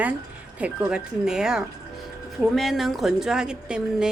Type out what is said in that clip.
될 것 같은데요. 봄에는 건조하기 때문에.